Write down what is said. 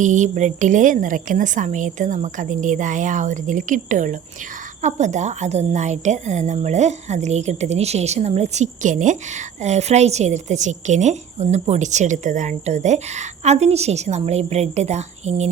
ഈ ബ്രെഡിൽ നിറയ്ക്കുന്ന സമയത്ത് നമുക്കതിന്റേതായ ആ ഒരു ഇതിൽ കിട്ടുകയുള്ളൂ. അപ്പോൾ ഇതാ അതൊന്നായിട്ട് നമ്മൾ അതിലേക്ക് ഇട്ടതിന് ശേഷം നമ്മൾ ചിക്കന് ഫ്രൈ ചെയ്തെടുത്ത ചിക്കന് ഒന്ന് പൊടിച്ചെടുത്തതാണ് കേട്ടോ ഇത്. അതിന് ശേഷം നമ്മൾ ഈ ബ്രെഡ് ഇതാ ഇങ്ങനെ.